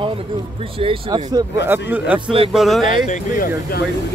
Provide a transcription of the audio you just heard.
Home and do appreciation. Absolutely, absolutely, brother. Thank you.